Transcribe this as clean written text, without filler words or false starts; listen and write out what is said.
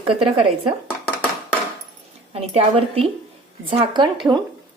एकत्र करायचं आणि त्यावरती झाकण ठेवून.